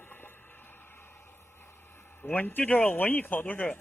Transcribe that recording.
闻就是闻一口都是。